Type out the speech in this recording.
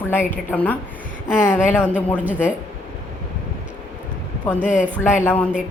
ஃபுல்லாக இட்டுட்டோம்னா வேலை வந்து முடிஞ்சுது. இப்போ வந்து ஃபுல்லாக எல்லாம் வந்து.